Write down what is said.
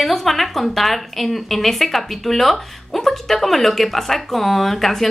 Nos van a contar en ese capítulo un poquito como lo que pasa con Canción.